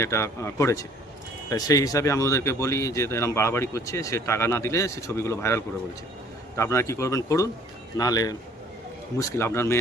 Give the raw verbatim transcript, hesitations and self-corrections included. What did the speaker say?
এটা আহ, করেছে। তাই সেই হিসাবে আমি ওদেরকে বলি যে এরকম বাড়াবাড়ি করছে, সে টাকা না দিলে সে ছবিগুলো ভাইরাল করে বলছে। তা আপনারা কী করবেন করুন, নাহলে মুশকিল আপনার মেয়ে।